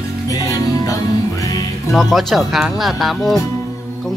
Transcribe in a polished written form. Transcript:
Nó có trở kháng là 8 ôm. Công